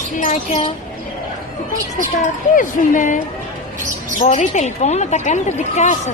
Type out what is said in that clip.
Φυλάκια. Κοιτάξτε τα, παίζουνε. Μπορείτε λοιπόν να τα κάνετε δικά σας.